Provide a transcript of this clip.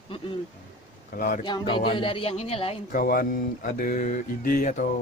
Kalau ada yang beda dari yang ini lain. Kawan ada ide atau.